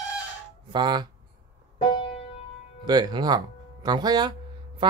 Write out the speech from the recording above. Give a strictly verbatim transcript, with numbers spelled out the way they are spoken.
发，对，很好，赶快呀！发。